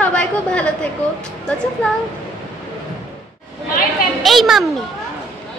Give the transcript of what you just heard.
সবাই খুব ভালো থেকো। Lots of love. এই মাম্মি।